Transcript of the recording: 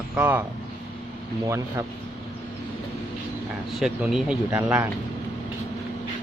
ก็ ม้วนครับ เชือกตรงนี้ให้อยู่ด้านล่าง